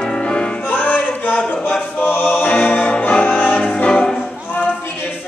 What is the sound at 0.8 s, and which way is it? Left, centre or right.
Music, left.